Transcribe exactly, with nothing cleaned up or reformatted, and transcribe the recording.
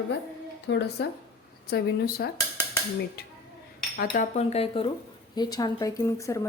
बरोबर थोडंसं चवीनुसार मीठ. आता आपण काय करू, हे छानपैकी मिक्सरमध्ये.